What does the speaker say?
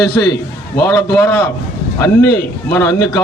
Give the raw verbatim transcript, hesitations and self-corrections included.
చేసి వాళ్ళ ద్వారా అన్ని మన అన్ని.